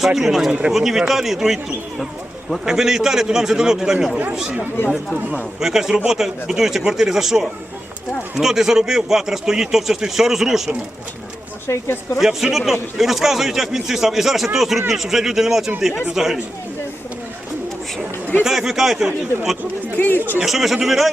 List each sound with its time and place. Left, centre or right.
0.0 s a man's voice: centre
2.6 s a man's voice: centre
5.5 s a man's voice: centre
11.6 s speech: left
12.2 s a man's voice: centre
18.4 s a man's voice: centre
20.0 s speech: left
20.4 s speech: centre